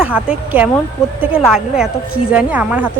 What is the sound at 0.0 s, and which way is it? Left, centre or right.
A woman's voice, centre.